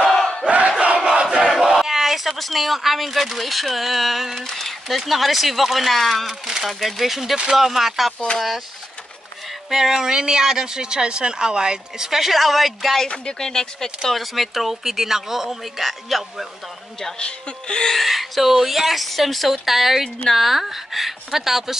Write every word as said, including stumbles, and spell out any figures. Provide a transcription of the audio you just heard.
Guys, tapos na yung aming graduation. Tapos naka-receive ako ng ito, graduation diploma. Tapos, merong Renee Adams Richardson Award. Special award, guys. Hindi ko na-expect to. Tapos may trophy din ako. Oh my God. Job well done, Josh. So, yes. I'm so tired na. Nakatapos.